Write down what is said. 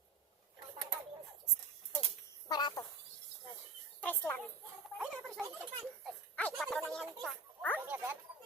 Uy, barato. Tres lang. Ay, kwatro na yan siya. Oh?